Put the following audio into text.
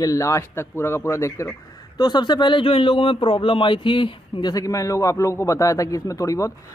Last तक पूरा का पूरा देखते रहो। तो सबसे पहले जो इन लोगों में प्रॉब्लम आई थी, जैसे कि मैं आप लोगों को बताया था कि इसमें थोड़ी बहुत